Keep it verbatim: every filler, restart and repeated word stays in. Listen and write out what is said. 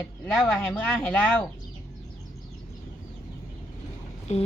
แล้วว่าให้มืออ้าให้เรา อื